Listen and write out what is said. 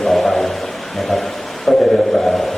ต่อไป นะครับ ก็จะเร็วกว่า